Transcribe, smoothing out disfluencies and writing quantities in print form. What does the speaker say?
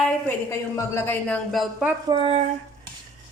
Pwede kayong maglagay ng bell pepper.